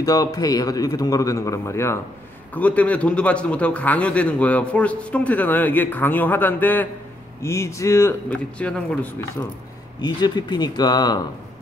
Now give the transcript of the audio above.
Without pay 해가지고 이렇게 동가로 되는 거란 말이야. 그것 때문에 돈도 받지도 못하고 강요되는 거예요. Force 수동태잖아요. 이게 강요하다인데 is 뭐 이렇게 진한 걸로 쓰고 있어. is pp니까.